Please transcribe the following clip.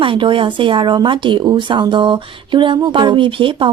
မိုင်တော်ရဆရာတော်မတီဦးဆောင်သောလှူဒါန်းမှုပါရမီဖြင့်ပါ